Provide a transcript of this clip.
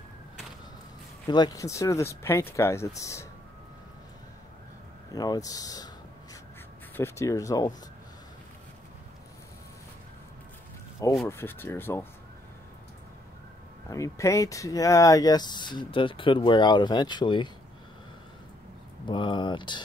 You like, consider this paint, guys. It's, you know, it's 50 years old. Over 50 years old. I mean, paint, yeah, I guess it could wear out eventually. But